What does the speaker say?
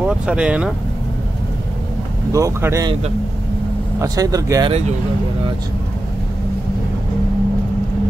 बहुत सारे हैं ना, दो खड़े हैं इधर। अच्छा इधर गैरेज होगा, गैराज।